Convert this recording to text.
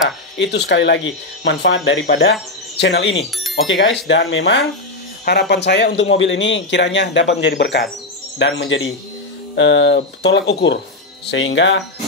Itu sekali lagi manfaat daripada channel ini. Oke guys, dan memang harapan saya untuk mobil ini kiranya dapat menjadi berkat dan menjadi tolak ukur sehingga